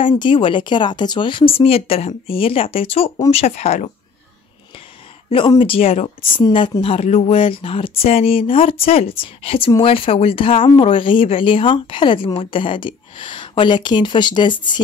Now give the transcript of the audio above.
عندي، ولكن راه عطيته غير 500 درهم هي اللي عطيته ومشى في حاله. الام ديالو تسنات النهار الأول، نهار الثاني، نهار الثالث، حيت موالفه ولدها عمره يغيب عليها بحال هاد المدة هادي. ولكن فاش دازت.